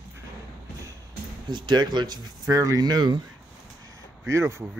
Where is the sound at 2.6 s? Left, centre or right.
Right.